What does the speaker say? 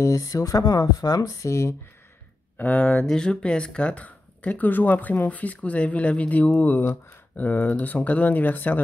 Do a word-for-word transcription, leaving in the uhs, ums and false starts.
C'est offert par ma femme, c'est euh, des jeux P S quatre. Quelques jours après mon fils que vous avez vu la vidéo euh, euh, de son cadeau d'anniversaire de